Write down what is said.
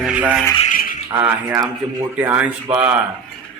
ह्यांना. हा, हे आमचे मोठे अंश बाळ.